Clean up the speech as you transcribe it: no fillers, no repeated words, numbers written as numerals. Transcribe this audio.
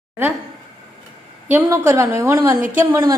હા, એમ ન કરવાનું હોય, વણવાનું હોય. કેમ વણવાનું?